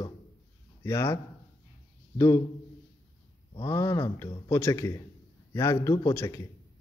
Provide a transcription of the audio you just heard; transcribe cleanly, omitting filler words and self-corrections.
Як, ду. Анам ту. Почаки. Як, ду, почаки.